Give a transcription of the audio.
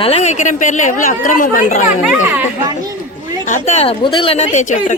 நலங்கு வைக்கிற பேர்ல எவ்வளவு அக்கிரமம் பண்றாங்க. அதான் முதுகுல என்ன தேய்ச்சி விட்டுருக்க.